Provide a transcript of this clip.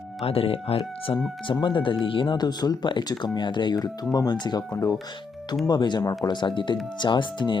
ಆದರೆ ಆ ಸಂಬಂಧದಲ್ಲಿ ಏನಾದರೂ ಸ್ವಲ್ಪ ಹೆಚ್ಚು ಕಮ್ಮಿ ಆದರೆ ಇವರು ತುಂಬ ಮನಸ್ಸಿಗೆ ಹಾಕ್ಕೊಂಡು ತುಂಬ ಬೇಜಾರು ಮಾಡ್ಕೊಳ್ಳೋ ಸಾಧ್ಯತೆ ಜಾಸ್ತಿನೇ.